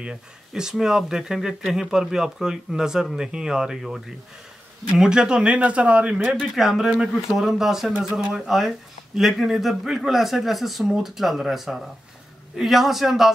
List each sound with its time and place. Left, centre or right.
0.5 s speech: centre
6.5 s speech: centre